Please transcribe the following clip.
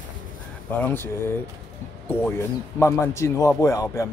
白龙雪果园慢慢进化，尾后壁。